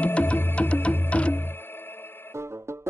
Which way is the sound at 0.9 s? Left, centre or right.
Left.